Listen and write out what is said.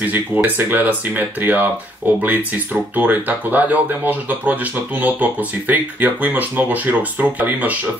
Fiziku, gde se gleda simetrija, oblici, struktura i tako dalje. Ovde možeš da prođeš na tu notu ako si freak i ako imaš mnogo širok struk, ali imaš.